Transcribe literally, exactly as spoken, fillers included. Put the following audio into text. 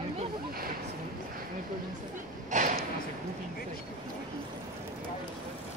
Ton école INSEC. Non, c'est groupe INSEC.